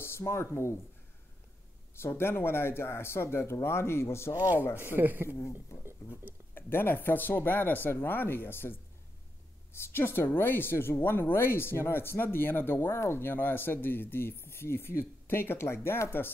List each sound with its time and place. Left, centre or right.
0.0 s speech: left
2.0 s speech: left
4.4 s speech: right
6.5 s speech: left
9.8 s speech: left